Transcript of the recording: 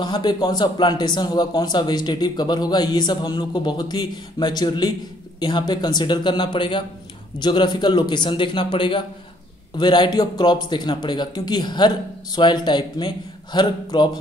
कहाँ पे कौन सा प्लांटेशन होगा, कौन सा वेजिटेटिव कवर होगा, ये सब हम लोग को बहुत ही मैच्योरली यहाँ पे कंसिडर करना पड़ेगा। ज्योग्राफिकल लोकेशन देखना पड़ेगा, variety of crops देखना पड़ेगा, क्योंकि हर सॉइल टाइप में हर क्रॉप।